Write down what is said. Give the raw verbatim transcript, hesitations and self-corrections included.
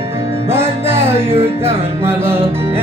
But now you're gone, my love.